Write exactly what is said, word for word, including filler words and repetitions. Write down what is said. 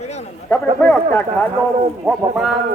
กับไม่ออกจากฐานลมพอประมาณ